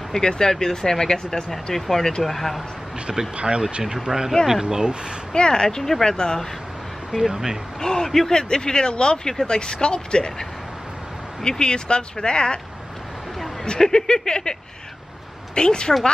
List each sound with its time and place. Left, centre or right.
0.1 s speech: centre
3.1 s speech: right
3.8 s speech: centre
5.3 s speech: centre
7.1 s speech: centre
7.8 s speech: centre
11.4 s speech: centre
13.7 s speech: centre